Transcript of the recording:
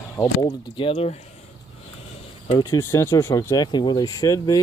All bolted together. O2 sensors are exactly where they should be.